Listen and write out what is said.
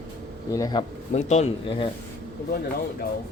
นี่นะครับเบื้องต้นนะฮะเบื้องต้นจะต้องเดี๋ยว